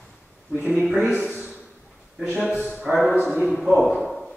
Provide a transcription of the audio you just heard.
We can be priests, bishops, cardinals, and even pope.